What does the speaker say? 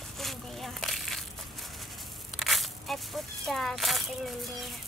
In there. I put something in there.